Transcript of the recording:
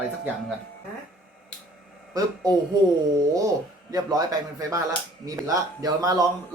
อะไรสักอย่างหนึ่งกัน ปึ๊บโอ้โห เรียบร้อยแปลงเป็นไฟบ้านละมีละ เดี๋ยวมาลอง